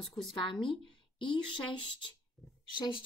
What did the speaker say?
Z Wami i 6